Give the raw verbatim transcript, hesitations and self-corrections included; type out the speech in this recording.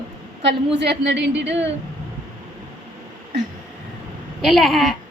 కళ్ళు మూసేస్తున్నాడు ఏంటి? ఎలా?